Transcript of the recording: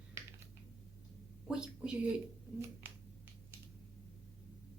Ой, ой-ой-ой.